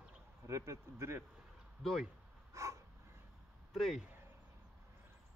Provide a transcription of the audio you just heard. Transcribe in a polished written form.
Repet drept. 2, 3.